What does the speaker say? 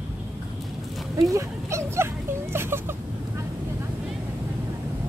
អីយ៉ា។